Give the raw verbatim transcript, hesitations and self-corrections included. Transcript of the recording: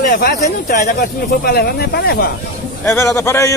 Levar, você não traz. Agora se não for para levar, não é para levar. É verdade, peraí.